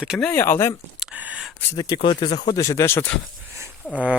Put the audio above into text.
Кінея, але все-таки, коли ти заходиш, ідеш от.